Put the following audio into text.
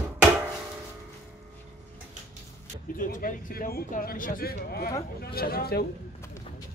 Sété ou, sa, lé chasuble ? Chasuble, sé ou ?